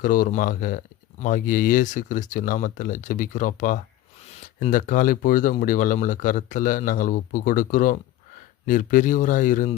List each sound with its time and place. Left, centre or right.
0.0 s speech: left